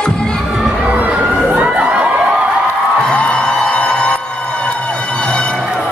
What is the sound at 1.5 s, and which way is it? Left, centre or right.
Crowd, right.